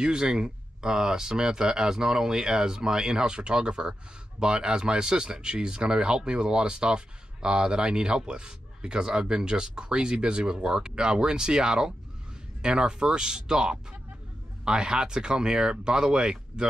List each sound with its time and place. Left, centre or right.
0.0 s speech: right